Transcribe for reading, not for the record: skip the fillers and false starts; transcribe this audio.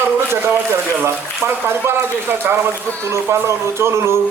కూడా చెడ్డవారు తెలియజేయాల. మనకు పరిపాలన చేసిన చాలా మంది గుప్తులు, పల్లవులు, చోళులు.